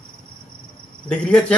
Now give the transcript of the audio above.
डिग्रिया।